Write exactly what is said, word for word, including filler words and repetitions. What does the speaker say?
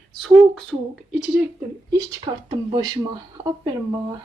Soğuk soğuk içecektim. İş çıkarttım başıma. Aferin bana.